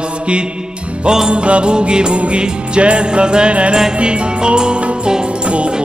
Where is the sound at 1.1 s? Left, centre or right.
Right.